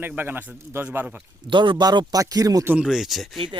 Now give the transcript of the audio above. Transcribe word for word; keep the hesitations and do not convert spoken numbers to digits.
অনেক বাগান আছে, দশ বারো পাখি। দশ বারো পাখির মতন রয়েছে। এইটা।